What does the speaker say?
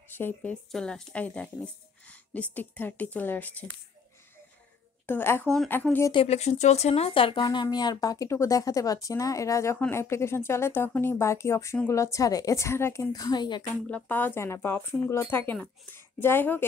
সেই পেজ চলে আসছে। এই দেখেন ডিস্ট্রিক্ট 30 চলে আসছে। তো এখন যেহেতু অ্যাপ্লিকেশন চলছে না, তার কারণে আমি আর বাকিটুকু দেখাতে পারছি না। এরা যখন অ্যাপ্লিকেশন চলে তখনই বাকি অপশনগুলো ছাড়ে, এছাড়া কিন্তু এই অ্যাকাউন্টগুলো পাওয়া যায় না বা অপশনগুলো থাকে না। যাই হোক।